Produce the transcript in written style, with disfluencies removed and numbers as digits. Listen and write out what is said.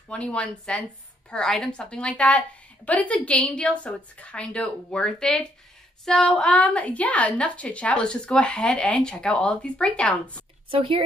21 cents per item, something like that. But it's a Gain deal, so it's kind of worth it. So yeah, enough chit chat. Let's just go ahead and check out all of these breakdowns. So here